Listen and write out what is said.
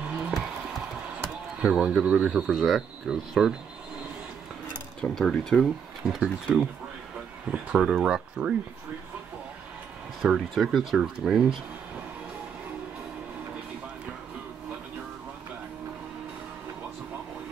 Hey, want to get a video here for Zach? Get it started. 10:32, 10:32. Got a Proto Rock 3. 30 tickets, here's the names.